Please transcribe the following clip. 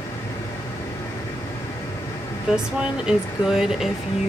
This one is good if you